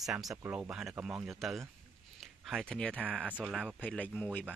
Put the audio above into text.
30គីឡូបាទដែលកំងយកទៅហើយធានាថាអាសូឡាប្រភេទលេខ1បាទ។